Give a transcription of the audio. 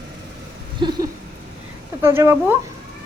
তো তোজবাবু।